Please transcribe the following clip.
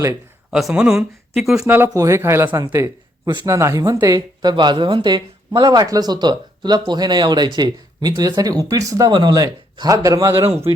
असं म्हणून ती कृष्णाला पोहे खायला सांगते. कृष्णा नाही म्हणते तर बाजूला म्हणते, मला वाटलंच होतं तुला पोहे नाही आवडायचे, मी तुझ्यासाठी उपीट सुद्धा बनवलंय, खा गरमागरम उपीट.